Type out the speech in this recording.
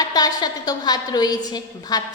আর তার সাথে তো ভাত রয়েছে, ভাত।